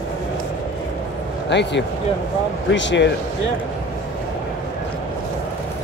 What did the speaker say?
Thank you. Yeah, no problem. Appreciate it. Yeah.